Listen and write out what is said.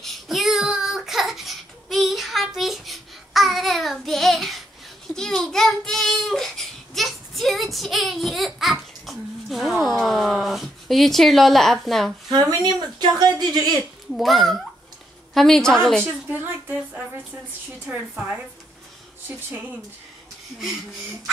You could be happy a little bit. Give me something just to cheer you up. Oh. You cheer Lola up now. How many chocolate did you eat? One. How many chocolate? Mom, she's been like this ever since she turned 5. She changed.